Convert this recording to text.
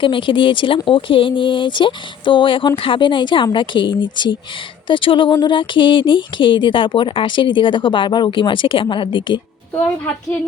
মেখে দিয়েছিলাম, ও খেয়ে নিয়েছে। তো ও এখন খাবে না, এই যে আমরা খেয়ে নিচ্ছি। তো চলো বন্ধুরা খেয়ে নিই, খেয়ে দিয়ে তারপর আসি। ঋতিকা দেখো বারবার উকি মারছে ক্যামেরার দিকে। তো আমি ভাত খেয়ে।